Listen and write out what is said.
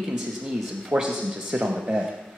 Weakens his knees and forces him to sit on the bed.